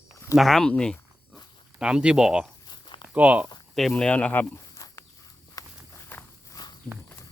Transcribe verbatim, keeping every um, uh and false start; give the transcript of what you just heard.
น้ำนี่ น้ำที่บ่อ ก็เต็มแล้วนะครับ